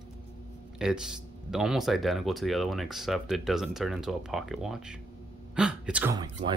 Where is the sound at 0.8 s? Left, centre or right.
Centre.